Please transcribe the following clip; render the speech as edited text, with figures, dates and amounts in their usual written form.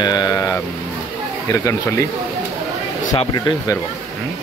இருக்குன்னு சொல்லி சாப்பிட்டுட்டு வருவோம்.